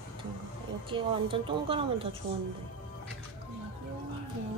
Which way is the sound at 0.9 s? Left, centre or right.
Centre.